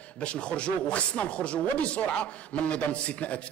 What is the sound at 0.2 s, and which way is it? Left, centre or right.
Speech, left.